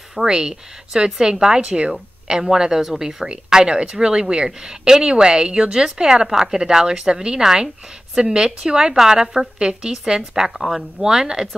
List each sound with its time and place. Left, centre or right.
0.3 s a woman's voice: centre